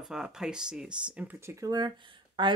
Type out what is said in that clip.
Pisces in particular. I